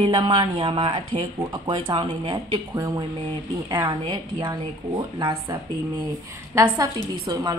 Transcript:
လက်မနေရာမှာအထဲကိုအကွဲချောင်းအနေနဲ့တစ်ခွဲဝင်မယ်။ပြီးရင်အဲ့ဒါနဲ့ဒီဟာနဲ့ကိုလာဆက်ပေးမယ်။လာဆက်ပြီးပြီဆိုရင်မ